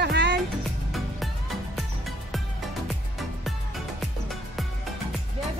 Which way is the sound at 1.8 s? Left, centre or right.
Centre.